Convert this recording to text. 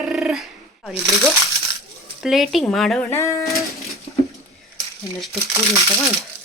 ಅವರಿಬ್ಬರಿಗೂ ಪ್ಲೇಟಿಂಗ್ ಮಾಡೋಣ. ಒಂದಷ್ಟು ಪೂರಿ ತಗೊಂಡು.